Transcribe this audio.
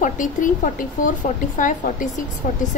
43, 44, 45, 46, 47.